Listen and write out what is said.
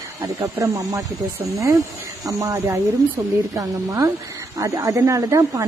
அதுக்கப்புறம் அம்மா கிட்ட சொன்னேன், அம்மா அது ஐயரும் சொல்லியிருக்காங்கம்மா, அதனால தான்.